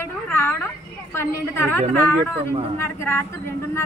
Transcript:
రావడం 12 తర్వాత రావడం, 2:30కి రాత్రి 2:30.